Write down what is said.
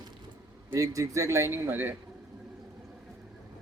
एक झिगझॅग लाइनिंगमध्ये.